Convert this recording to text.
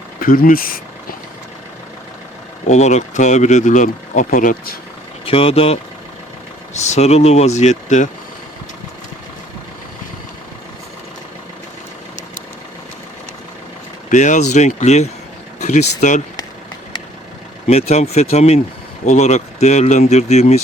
Pürmüz olarak tabir edilen aparat kağıda sarılı vaziyette beyaz renkli kristal metamfetamin olarak değerlendirdiğimiz.